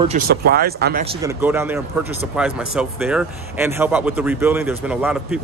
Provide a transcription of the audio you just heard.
Purchase supplies. I'm actually going to go down there and purchase supplies myself there and help out with the rebuilding. There's been a lot of people.